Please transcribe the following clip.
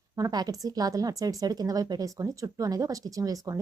మన ప్యాకెట్స్ క్లాత్లను అటు సైడ్ ఇటు సైడ్ కింద వైపు పెట్టేసుకొని చుట్టూ అనేది ఒక స్టిచ్చింగ్ వేసుకోండి.